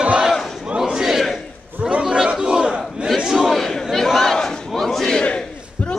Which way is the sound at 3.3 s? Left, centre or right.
Centre.